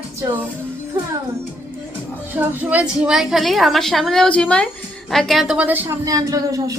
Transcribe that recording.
সবসময় ঝিমায় খালি, আমার সামনেও ঝিমায়, আর কেন তোমাদের সামনে আনলেও সবসময়।